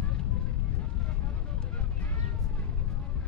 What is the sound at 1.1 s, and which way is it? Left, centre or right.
Vehicle, left.